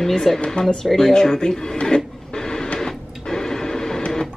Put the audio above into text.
Music on this radio. Shopping.